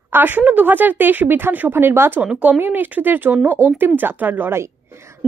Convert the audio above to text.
আসন্ন 2023 বিধানসভা নির্বাচন কমিউনিস্টদের জন্য অন্তিম যাত্রার লড়াই।